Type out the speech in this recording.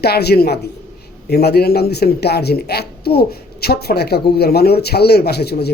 টার্জেন মাদি, এই মাদিটার নাম দিচ্ছি আমি টার্জেন। এত ছটফট একটা কবুতর, মানে ওর ছাড়লে ওর বাসায় চলে যাবে।